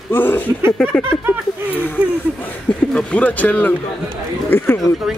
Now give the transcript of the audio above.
La pura chela.